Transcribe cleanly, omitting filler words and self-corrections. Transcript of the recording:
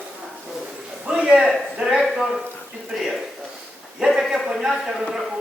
Ви є директор підприємства. Є таке поняття розрахунку.